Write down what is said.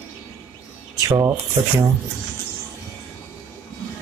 调和平。